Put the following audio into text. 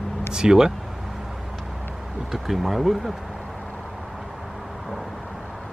Ціле. Ось такий має вигляд.